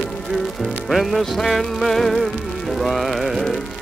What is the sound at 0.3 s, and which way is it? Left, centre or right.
Music, centre.